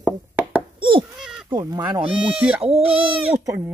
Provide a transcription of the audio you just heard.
អូចុយម៉ែណនេះមួយទៀតអូចុយ។